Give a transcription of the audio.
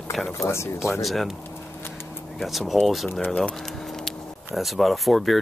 Kind of blends in. Got some holes in there though. That's about a 4 beer.